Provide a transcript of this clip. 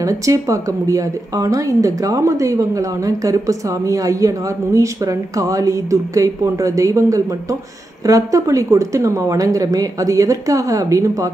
நினச்சே பார்க்க முடியாது. ஆனால் இந்த கிராம தெய்வங்களான கருப்பசாமி, ஐயனார், முனீஸ்வரன், காளி, துர்க்கை போன்ற தெய்வங்கள் மட்டும் இரத்த பலி கொடுத்து நம்ம வணங்குறோமே, அது எதற்காக அப்படின்னு பார்க்க.